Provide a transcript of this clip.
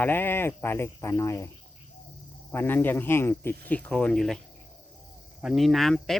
แล้วปลาเล็กปลาน้อย วันนั้นยังแห้งติดขี้โคลนอยู่เลย วันนี้น้ำเต็ม